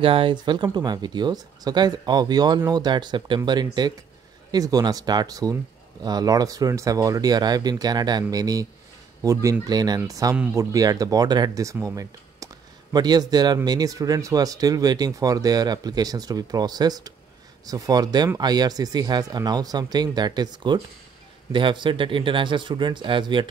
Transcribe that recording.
Guys, welcome to my videos. So guys, we all know that September intake is gonna start soon. A lot of students have already arrived in Canada and many would be in plane and some would be at the border at this moment. But yes, there are many students who are still waiting for their applications to be processed. So for them, IRCC has announced something that is good. They have said that international students, as we are